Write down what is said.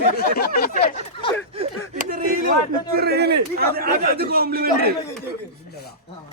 ഇത് റീല്, അത് കോംപ്ലിമെന്ററി.